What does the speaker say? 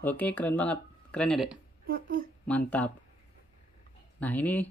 Oke, keren banget. Keren ya, Dek? Mantap. Nah, ini.